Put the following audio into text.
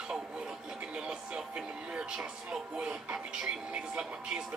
Coat with 'em. Looking at myself in the mirror, trying to smoke with 'em. I be treating niggas like my kids, but.